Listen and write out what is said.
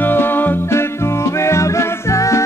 Yo te tuve abrazado.